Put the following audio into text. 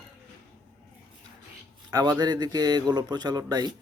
আমাদের এদিকে এগুলো প্রচলন নাই।